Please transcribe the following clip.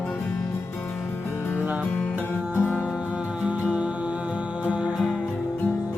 หลับตา